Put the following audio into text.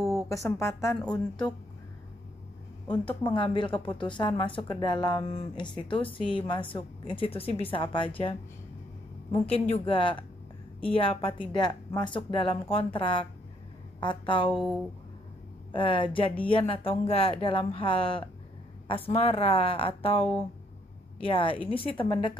Kesempatan untuk mengambil keputusan masuk ke dalam institusi, masuk institusi bisa apa aja. Mungkin juga iya apa tidak masuk dalam kontrak atau jadian atau enggak dalam hal asmara, atau ya ini sih teman dekat.